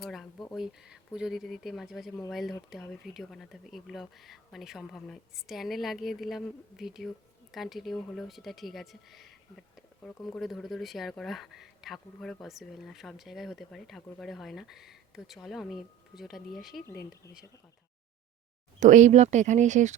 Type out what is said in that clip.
রাখবো। ওই পুজো দিতে দিতে মাঝে মাঝে মোবাইল ধরতে হবে, ভিডিও বানাতে হবে, এগুলো মানে সম্ভব নয়। স্ট্যান্ডে লাগিয়ে দিলাম, ভিডিও কন্টিনিউ হলেও সেটা ঠিক আছে, বাট ওরকম করে ধরে ধরে শেয়ার করা ঠাকুর ঘরে পসিবল না। সব জায়গায় হতে পারে, ঠাকুর ঘরে হয় না। তো চলো আমি পুজোটা দিয়ে আসি, দেন তোমাদের সাথে কথা। তো এই ব্লগটা এখানেই শেষ।